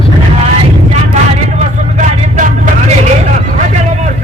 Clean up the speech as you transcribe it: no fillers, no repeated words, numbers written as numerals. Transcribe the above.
आईच्या गाडीत बसून गाडीत दमकत गेली.